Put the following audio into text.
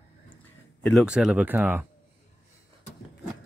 It looks a hell of a car.